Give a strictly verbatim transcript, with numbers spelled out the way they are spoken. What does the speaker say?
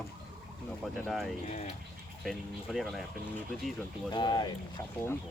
เราก็จะได้เป็นเขาเรียกอะไรเป็นมีพื้นที่ส่วนตัวด้วย ครับผม